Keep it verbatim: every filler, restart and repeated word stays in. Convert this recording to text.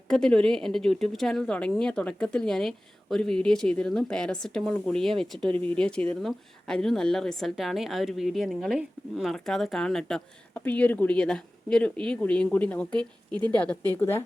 തുടക്കത്തിലൊരു എൻ്റെ YouTube channel തുടങ്ങിയ തുടക്കത്തിൽ ഞാൻ ഒരു വീഡിയോ ചെയ്തിരുന്നു. പാരസെറ്റമോൾ ഗുളിക വെച്ചിട്ടൊരു വീഡിയോ ചെയ്തിരുന്നു. അതിനും നല്ല റിസൾട്ടാണ്. ആ ഒരു വീഡിയോ നിങ്ങൾ മറക്കാതെ കാണണം കേട്ടോ. അപ്പോൾ ഈ ഒരു ഗുളിക ഈ ഒരു ഈ ഗുളികയും കൂടി നമുക്ക് ഇതിൻ്റെ അകത്തേക്ക് ഇതാ.